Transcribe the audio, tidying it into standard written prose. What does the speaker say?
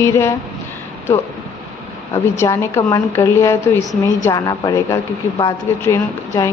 भीड़ है। तो अभी जाने का मन कर लिया है तो इसमें ही जाना पड़ेगा, क्योंकि बाद के ट्रेन जाएंगे।